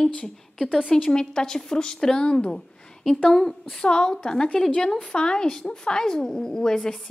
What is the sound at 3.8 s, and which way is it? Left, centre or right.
A woman's voice, left.